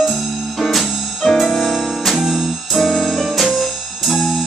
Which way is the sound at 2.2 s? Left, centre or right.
Centre.